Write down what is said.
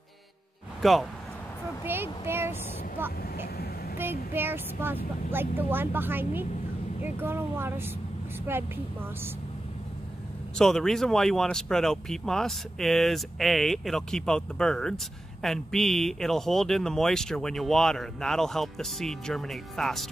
Go. For big bare spots like the one behind me, you're going to want to spread peat moss. So the reason why you want to spread out peat moss is A, it'll keep out the birds, and B, it'll hold in the moisture when you water, and that'll help the seed germinate faster.